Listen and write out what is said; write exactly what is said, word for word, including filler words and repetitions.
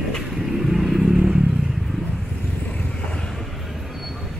(no speech)